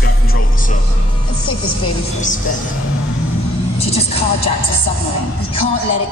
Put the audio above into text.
Got control of the sub. Let's take this baby for a spin. She just carjacked a submarine. We can't let it.